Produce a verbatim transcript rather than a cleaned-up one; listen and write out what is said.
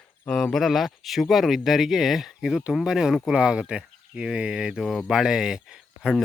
ಬರಲ್ಲ. ಶುಗರ್ ಇದ್ದವರಿಗೆ ಇದು ತುಂಬಾ ಅನುಕೂಲ ಆಗುತ್ತೆ ಈ ಇದು ಬಾಳೆ ಹಣ್ಣು.